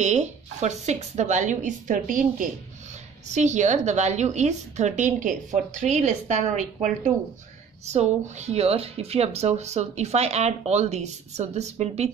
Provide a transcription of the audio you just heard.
For 6 the value is 13k. See here the value is 13k. For 3 less than or equal to. So here if you observe, so if I add all these, so this will be